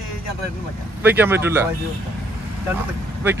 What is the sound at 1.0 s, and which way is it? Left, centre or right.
Speech, centre.